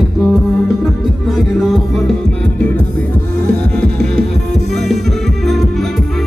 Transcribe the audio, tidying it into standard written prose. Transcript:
ก็รักจึงไม่รอเพราะรอมาดูนะไม่อาย